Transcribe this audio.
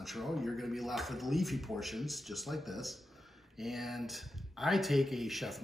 You're going to be left with leafy portions, just like this. And I take a chef